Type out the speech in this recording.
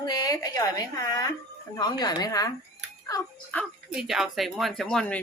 เล็กอร่อยไหมคะคนท้องอร่อยไหมคะ เอ้าเอ้านี่จะเอาแซลมอนแซลมอนไม่